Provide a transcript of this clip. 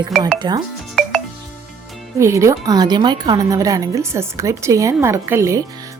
മാറ്റാം. വീഡിയോ ആദ്യമായി കാണുന്നവരാണെങ്കിൽ സബ്സ്ക്രൈബ് ചെയ്യാൻ മറക്കല്ലേ.